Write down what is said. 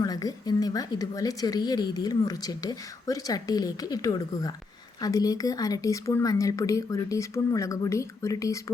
മുളക് എന്നിവ ഇതുപോലെ ചെറിയ രീതിയിൽ മുറിച്ചിട്ട് ഒരു ചട്ടിയിലേക്ക് ഇട്ട് കൊടുക്കുക. അതിലേക്ക് 1/2 ടീസ്പൂൺ മഞ്ഞൾപ്പൊടി, 1 ടീസ്പൂൺ മുളക് പൊടി, 1 ടീസ്പൂൺ.